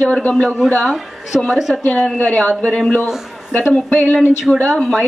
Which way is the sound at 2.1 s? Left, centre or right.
Left.